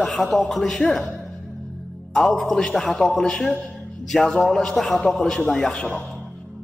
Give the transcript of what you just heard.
Xato qilishi, avf qilishda xato qilishi jazolashda xato qilishidan yaxshiroq.